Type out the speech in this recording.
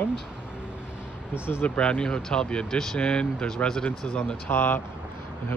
This is the brand new hotel, The Edition. There's residences on the top and